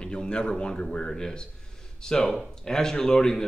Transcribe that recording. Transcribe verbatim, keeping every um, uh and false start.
And you'll never wonder where it is. So as you're loading this